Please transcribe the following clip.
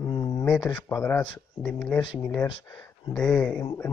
Metres quadrats de milers i milers de...